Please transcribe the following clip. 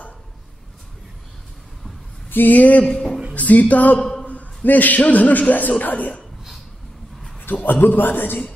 कि ये सीता ने शिव धनुष को ऐसे उठा लिया, तो अद्भुत बात है जी।